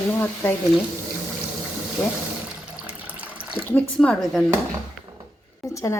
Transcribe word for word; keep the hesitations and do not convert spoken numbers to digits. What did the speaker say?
ಹಾಕ್ತಾ ಇದ್ದೀನಿ. Okay, mix ಮಾಡುವ ಇದನ್ನು ಚೆನ್ನಾಗಿ.